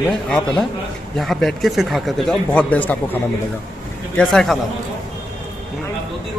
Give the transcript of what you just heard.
में आप है ना यहाँ बैठ के फिर खा करके जाओ, बहुत बेस्ट आपको खाना मिलेगा। कैसा है खाना?